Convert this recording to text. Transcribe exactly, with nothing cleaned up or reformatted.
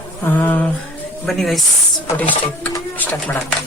ಆ, ಬನ್ನಿ guys, protein shake start ಮಾಡೋಣ.